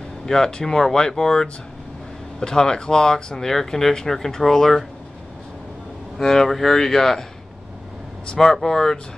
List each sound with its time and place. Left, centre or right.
0.3 s speech: centre
6.1 s speech: centre
8.4 s speech: centre